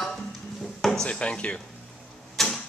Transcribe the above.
Say thank you.